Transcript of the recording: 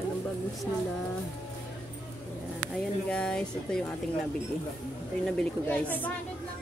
Ang bangus nila. Ayan. Ayan guys, ito yung ating nabili. Ito yung nabili ko, guys.